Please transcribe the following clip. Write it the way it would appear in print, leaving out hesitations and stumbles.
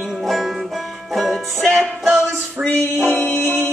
Could set those free.